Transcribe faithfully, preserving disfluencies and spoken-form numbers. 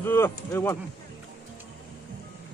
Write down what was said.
A one.